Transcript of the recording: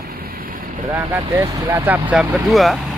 Berangkat des Cilacap jam kedua.